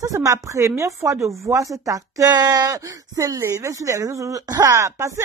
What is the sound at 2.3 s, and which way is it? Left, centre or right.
Speech, right.